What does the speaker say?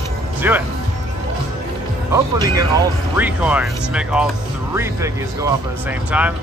Do it. Hopefully we can get all three coins to make all three piggies go off at the same time.